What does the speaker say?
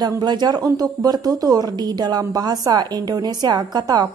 Sedang belajar untuk bertutur di dalam bahasa Indonesia, kata.